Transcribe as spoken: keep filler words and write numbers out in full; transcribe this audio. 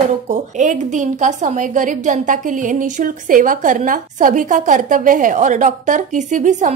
को एक दिन का समय गरीब जनता के लिए निशुल्क सेवा करना सभी का कर्तव्य है और डॉक्टर किसी भी समय।